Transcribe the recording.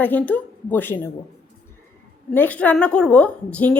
কিন্তু বসিয়ে নেব। নেক্সট রান্না করব ঝিঙে।